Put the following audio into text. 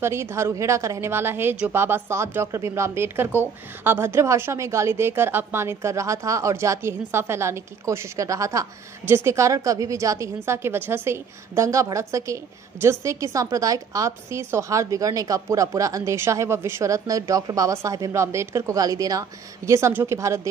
धारूहेड़ा का रहने वाला है, जो बाबा साहब डॉक्टर भीमराव अंबेडकर को अभद्र भाषा में गाली देकर अपमानित कर रहा था और जातीय हिंसा फैलाने की कोशिश कर रहा था, जिसके कारण कभी भी जातीय हिंसा की वजह से दंगा भड़क सके, जिससे कि सांप्रदायिक आपसी सौहार्द बिगड़ने का पूरा पूरा अंदेशा है। वह विश्वरत्न डॉक्टर बाबा साहेब भीमराव अंबेडकर को गाली देना, ये समझो कि भारत।